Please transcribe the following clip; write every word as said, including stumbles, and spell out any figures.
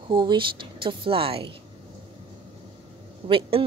Who Wished to Fly. Written.